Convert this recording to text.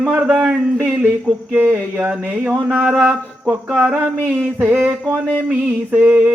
ಮರ್ದಂಡಿಲಿ ಕುಕ್ಕೆಯ ನೇಯೋನಾರ ಕೊಕ್ಕರ ಮೀಸೆ ಕೊನೆ ಮೀಸೆ.